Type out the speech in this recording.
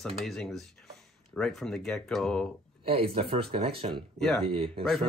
Amazing is right from the get-go. Yeah, it's the first connection. Yeah, right from